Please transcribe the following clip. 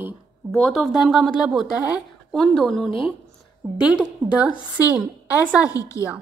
Both of them का मतलब होता है उन दोनों ने, did the same, ऐसा ही किया।